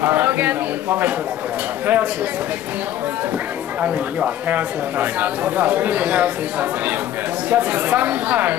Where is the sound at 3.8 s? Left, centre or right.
Right.